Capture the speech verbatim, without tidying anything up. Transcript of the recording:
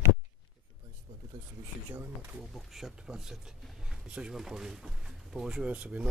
Proszę Państwa, tutaj sobie siedziałem, a tu obok siadł facet i coś Wam powiem. Położyłem sobie